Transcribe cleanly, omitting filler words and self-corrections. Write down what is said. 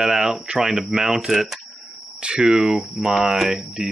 That out, trying to mount it to my